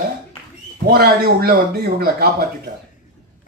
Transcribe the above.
போராடி உள்ள வந்து இவங்களை காப்பாற்றிட்டார்.